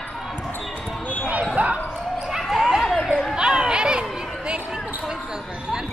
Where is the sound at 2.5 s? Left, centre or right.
Centre.